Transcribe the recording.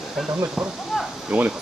용원이.